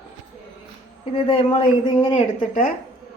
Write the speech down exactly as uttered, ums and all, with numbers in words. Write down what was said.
ഇത് നമ്മൾ ഇതിങ്ങനെ എടുത്തിട്ട്.